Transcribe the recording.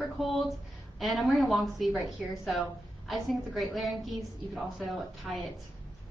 Cold, and I'm wearing a long sleeve right here, so I just think it's a great layering piece. You could also tie it.